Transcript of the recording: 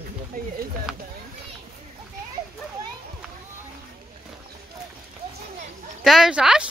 There's.